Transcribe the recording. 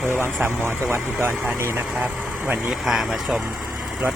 อเภอวังสามหมอจังหวัดอุดรธานีนะครับ วันนี้พามาชม รถ